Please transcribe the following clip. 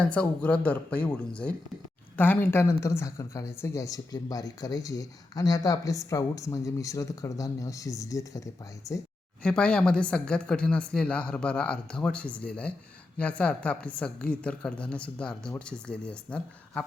त्यांचा उग्र दर्पही उडून जाईल. 10 मिनिटांनंतर झाकण काढायचं, गॅसची फ्लेम बारीक करायची आहे आणि आता आपले स्प्राऊट्स म्हणजे मिश्रित कडधान्य शिजली आहेत का ते पाहायचे. हे पहा, यामध्ये सगळ्यात कठीण असलेला हरभरा अर्धवट शिजलेला आहे. याचा अर्थ आपली सगळी इतर कडधान्यसुद्धा अर्धवट शिजलेली असणार.